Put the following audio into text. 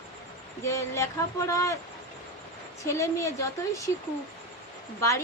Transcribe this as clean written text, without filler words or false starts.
যে লেখাপড়া ছেলে মেয়ে যতই শিখুক, বাড়ি।